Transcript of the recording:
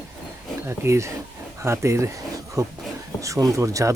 কাকির হাতের খুব সুন্দর জাদু।